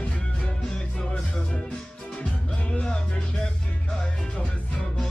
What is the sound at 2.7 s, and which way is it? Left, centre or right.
Music, left.